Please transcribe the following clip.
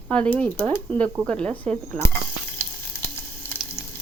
அதையும் இப்போ இந்த குக்கரில் சேர்த்துக்கலாம்.